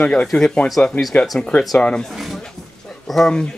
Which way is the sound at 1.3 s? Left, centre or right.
Left.